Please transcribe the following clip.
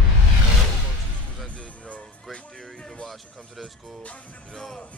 Coaches presented, great theories of why I should come to their school.